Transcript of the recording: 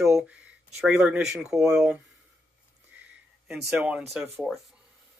Just regular ignition coil, and so on and so forth.